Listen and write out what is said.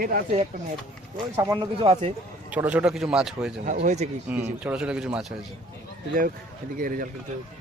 Net আছে একটা net, ওই সামান্য কিছু আছে। ছোট ছোট কিছু মাছ হয়েছে। হ্যাঁ, হয়েছে কি কিছু? ছোট ছোট কিছু মাছ হয়েছে। তো যাই হোক, এদিকে রেজাল্ট কিন্তু।